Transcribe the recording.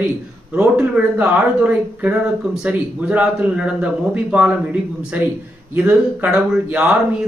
ரோட்டில் விழுந்த ஆழ்துறை கிணறுக்கும் சரி, குஜராத்தில் நடந்த மோபி பாலம் இடிப்பும் சரி, இது கடவுள் யார் மீது